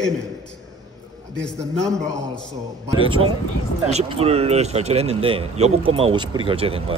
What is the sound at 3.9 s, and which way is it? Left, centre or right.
Speech, centre.